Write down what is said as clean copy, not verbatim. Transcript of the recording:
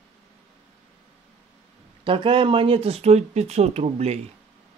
Такая монета стоит 500 рублей.